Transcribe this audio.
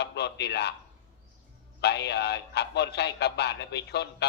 บรถนี่ล่ะ ไปขับมอเตอร์ไซค์กลับบ้านแล้วไปชนกั